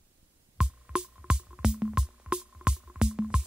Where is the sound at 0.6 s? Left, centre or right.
Right.